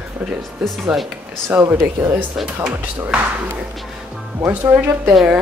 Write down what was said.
Which is, this is like so ridiculous, like how much storage is in here. More storage up there.